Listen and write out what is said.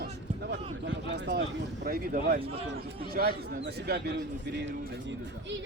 Давай, тут уже осталось немножко, прояви, давай, немножко уже включайтесь, на себя бери.